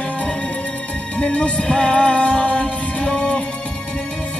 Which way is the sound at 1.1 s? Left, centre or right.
Left.